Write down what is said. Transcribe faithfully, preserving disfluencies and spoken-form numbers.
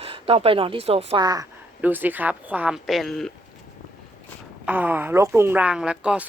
ต้องไปนอนที่โซฟา ดูสิครับความเป็น อ่ารกรุงรังแล้วก็